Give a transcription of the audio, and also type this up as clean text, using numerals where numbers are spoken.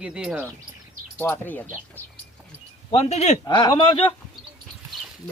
કીધી હ. 35,000. હા. કોંતીજી, આમ આવજો.